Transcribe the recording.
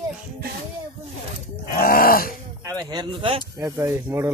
अब हेर्नु त। यतै मोडल।